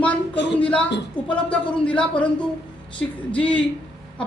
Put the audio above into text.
निर्माण करून दिला, उपलब्ध करून दिला, परंतु जी.